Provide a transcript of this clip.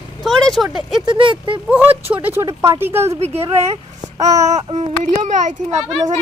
थोड़े छोटे, इतने इतने बहुत छोटे छोटे पार्टिकल्स भी गिर रहे हैं। वीडियो में I think आपको नजर।